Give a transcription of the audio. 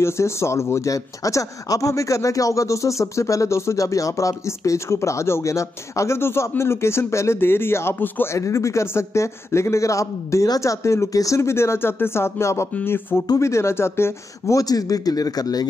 से सॉल्व हो जाए। अच्छा, अब हमें करना क्या होगा दोस्तों, सबसे पहले दोस्तों जब यहाँ पर आप इस पेज के ऊपर आ जाओगे ना, अगर दोस्तों आपने लोकेशन पहले दे रही है आप उसको एडिट भी कर सकते हैं, लेकिन अगर आप देना चाहते हैं, लोकेशन भी देना चाहते हैं, साथ में आप अपनी फोटो भी देना चाहते हैं, वो चीज़ भी क्लियर कर लेंगे।